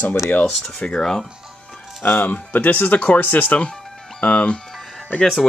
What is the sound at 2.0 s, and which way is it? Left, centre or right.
Speech, left.